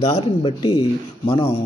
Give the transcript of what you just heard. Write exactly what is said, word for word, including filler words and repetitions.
దారిని బట్టి మనం.